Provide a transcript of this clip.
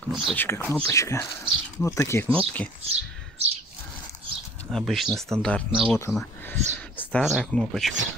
Кнопочка, кнопочка. Вот такие кнопки. Обычно стандартная. Вот она, старая кнопочка.